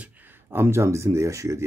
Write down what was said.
Amcam bizimle yaşıyor diye.